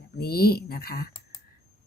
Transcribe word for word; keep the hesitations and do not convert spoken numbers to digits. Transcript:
แบบนี้นะคะ